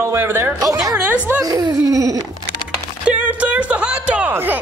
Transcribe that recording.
All the way over there? Oh, there it is, look! There's the hot dog!